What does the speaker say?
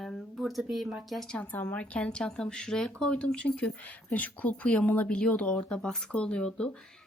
Burada bir makyaj çantam var. Kendi çantamı şuraya koydum çünkü hani şu kulpu yamulabiliyordu, orada baskı oluyordu.